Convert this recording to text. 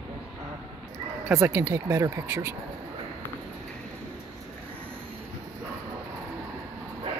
Because I can take better pictures.